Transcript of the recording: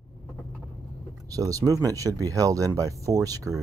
So this movement should be held in by 4 screws.